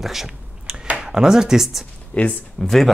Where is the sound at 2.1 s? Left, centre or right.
Left.